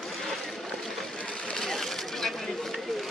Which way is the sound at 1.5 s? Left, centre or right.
Centre.